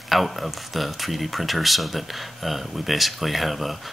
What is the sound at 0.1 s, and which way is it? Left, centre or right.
Speech, centre.